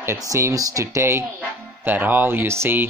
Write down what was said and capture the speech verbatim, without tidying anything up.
It seems to take that all you see.